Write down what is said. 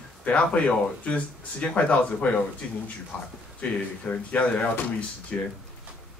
等一下会有，就是时间快到时会有进行举牌，所以可能提案的人要注意时间。